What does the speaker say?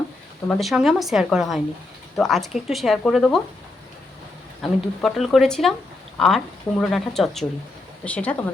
তোমাদের সঙ্গে আমার শেয়ার করা হয়নি, তো আজকে একটু শেয়ার করে দেবো। আমি দুধ পটল করেছিলাম আর কুমড়ো ডাঁটা চচ্চড়ি, তো সেটা তোমাদের।